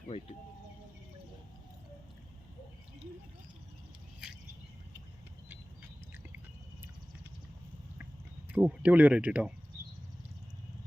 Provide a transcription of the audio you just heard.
White. ഓ, അടിപൊളി variety കേട്ടോ.